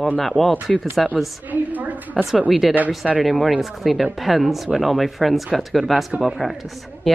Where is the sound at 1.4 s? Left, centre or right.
Right.